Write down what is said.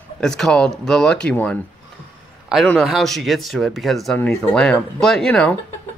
It's called The Lucky One. I don't know how she gets to it because it's underneath the lamp, but you know.